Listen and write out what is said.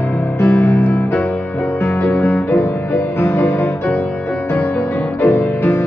(no speech)